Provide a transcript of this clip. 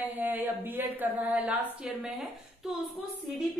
है या बीएड कर रहा है, लास्ट ईयर में है, तो उसको सीडीपी।